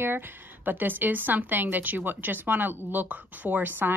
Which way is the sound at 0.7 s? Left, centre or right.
Right.